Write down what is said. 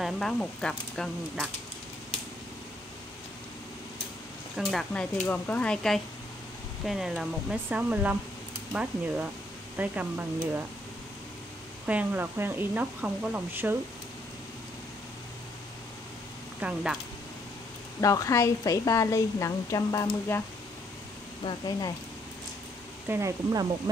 Em bán một cặp cần đặt. Cần đặt này thì gồm có hai cây. Cây này là 1m65, bát nhựa, tay cầm bằng nhựa. Khoen là khoen inox không có lòng sứ. Cần đặt đọt 2,3 ly, nặng 130g. Và cây này cũng là 1m.